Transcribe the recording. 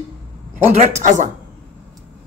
100,000.